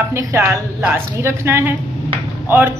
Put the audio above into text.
आपने ख्याल लाजमी रखना है। और।